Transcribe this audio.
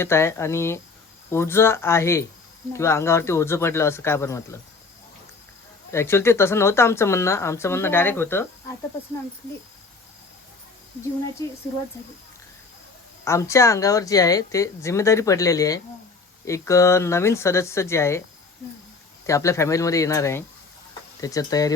येत आहे आणि ओझं आहे किंवा अंगावरती ओझं पडलं असं काय पण म्हटलं. ॲक्च्युअली ते तसं नव्हतं आमचं म्हणणं. आमचं म्हणणं डायरेक्ट होतं. आतापासून आमची जीवनाची सुरुवात झाली. आमच्या अंगावर जे आहे ते जिम्मेदारी पडलेली आहे. एक नवीन सदस्य जे आहे ते आपल्या फॅमिलीमध्ये येणार आहे, त्याच्या तयारी.